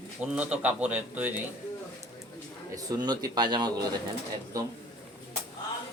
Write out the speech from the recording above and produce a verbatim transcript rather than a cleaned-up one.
উন্নত কাপড়ের তৈরি এই সুন্নতি পায়জামাগুলো দেখেন, একদম।